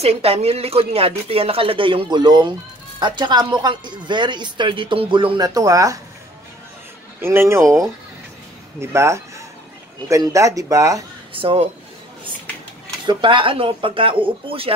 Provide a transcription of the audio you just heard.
Same time, yung likod niya, dito yan nakalagay yung gulong. At saka mukhang very sturdy tong gulong na to, ha. Tingnan nyo, oh. Diba? Ang ganda, diba? So paano, pagka uupo siya,